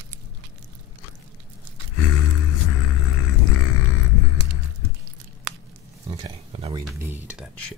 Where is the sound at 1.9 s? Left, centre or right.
Left.